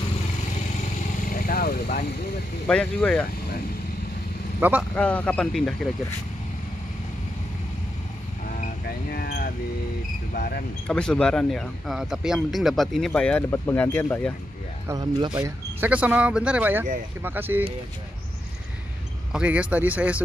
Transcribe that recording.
Saya tahu, banyak juga sih. Banyak juga ya. Bapak kapan pindah kira-kira? Kayaknya habis Lebaran. Habis Lebaran ya. Tapi yang penting dapat ini Pak ya, dapat penggantian Pak ya. Iya. Alhamdulillah Pak ya. Saya ke sono bentar ya Pak ya. Iya, ya. Terima kasih. Iya, Oke guys, tadi saya